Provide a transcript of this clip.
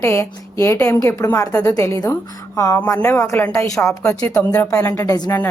అంటే ఏ టైంకి ఎప్పుడు మారుతుందో తెలీదు. మొన్నే వాకులంట ఈ షాప్కి వచ్చి 9 రూపాయలంటే డజన్ అని.